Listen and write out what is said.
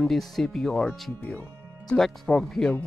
The CPU or GPU. Select from here.